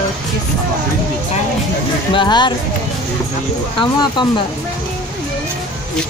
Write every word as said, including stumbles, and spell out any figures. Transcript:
Mbak Har, kamu apa, Mbak?